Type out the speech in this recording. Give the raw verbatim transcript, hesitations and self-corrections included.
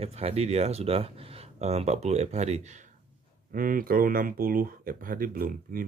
F H D dia sudah uh, empat puluh F H D. Hmm, kalau enam puluh F H D belum. Ini.